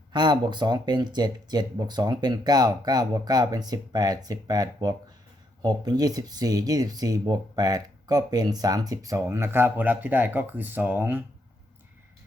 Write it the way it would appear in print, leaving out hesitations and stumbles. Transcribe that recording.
5บวก2เป็น 7 7บวก2เป็น 9 9บวก9เป็น 18 18บวก6เป็น 24 24บวก8ก็เป็น 32 นะครับผลลัพธ์ที่ได้ก็คือ 2